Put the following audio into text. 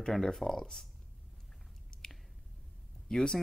Rotunda Falls. Using